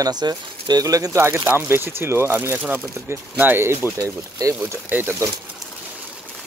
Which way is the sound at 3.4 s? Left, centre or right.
Right.